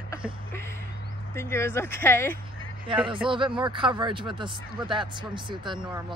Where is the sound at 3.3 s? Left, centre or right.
Centre.